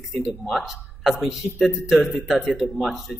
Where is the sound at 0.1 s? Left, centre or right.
Centre.